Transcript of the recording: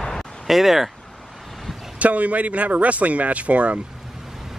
Hey there. Tell him we might even have a wrestling match for him.